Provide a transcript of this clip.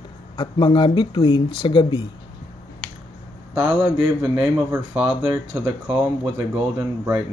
At mga bituin sa gabi. Tala gave the name of her father to the comb with a golden brightness.